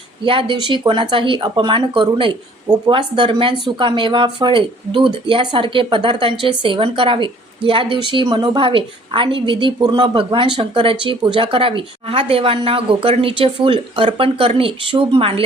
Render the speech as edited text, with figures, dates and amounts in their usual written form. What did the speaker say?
या दिवशी कोणाचाही अपमान करू नये. उपवास दरम्यान सुकामेवा, फळे, दूध यासारखे पदार्थांचे सेवन करावे. या दिवशी मनोभावे आणि विधीपूर्ण भगवान शंकराची पूजा करावी. महादेवांना गोकर्णीचे फूल अर्पण करणे शुभ मानले.